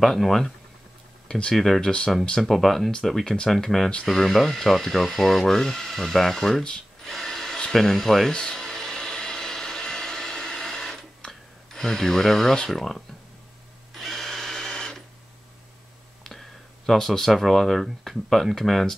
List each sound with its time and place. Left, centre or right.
0.0 s speech: centre
2.4 s speech: centre
8.3 s a sound: centre
13.9 s printer: centre
14.7 s a sound: centre
16.3 s speech: centre